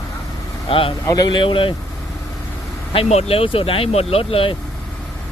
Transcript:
เอาเร็วๆเลย ให้หมดเร็วสุดนะให้หมดรถเลย